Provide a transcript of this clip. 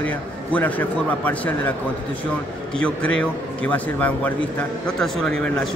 Una reforma parcial de la Constitución que yo creo que va a ser vanguardista, no tan solo a nivel nacional.